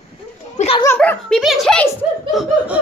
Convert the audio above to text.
We gotta run, bro. We being chased.